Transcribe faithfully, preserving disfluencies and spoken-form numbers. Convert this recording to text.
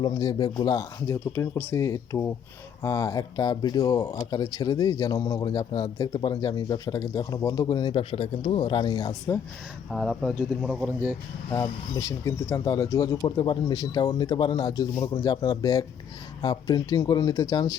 ভাবলাম যে ব্যাগগুলা যেহেতু প্রিন্ট করছি, একটু একটা ভিডিও আকারে ছেড়ে দিই, যেন মনে করেন যে আপনারা দেখতে পারেন যে আমি ব্যবসাটা কিন্তু এখনও বন্ধ করিনি, ব্যবসাটা কিন্তু রানিং আছে। আর আপনারা যদি মনে করেন যে মেশিন কিনতে চান তাহলে যোগাযোগ করতে পারেন, মেশিনটাও নিতে পারেন। আর যদি মনে করেন যে আপনারা ব্যাগ প্রিন্টিং করে নিতে চান।